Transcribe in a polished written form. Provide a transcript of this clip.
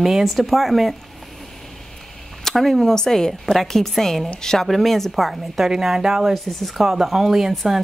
Men's department. I'm not even gonna say it, but I keep saying it. Shop at the men's department, $39. This is called the Only and Son.